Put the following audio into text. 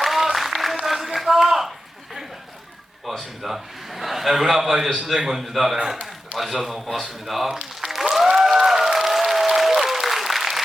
아, 신재근 잘생겼다. 고맙습니다. 네, 우리 아빠 이게 신재근입니다. 네, 와주셔서 너무 고맙습니다.